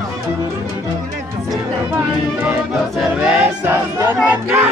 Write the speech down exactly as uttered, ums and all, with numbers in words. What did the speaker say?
Si te pide dos cervezas, yo te pido.